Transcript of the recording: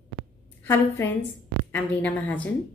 Hello friends, I'm Reena Mahajan.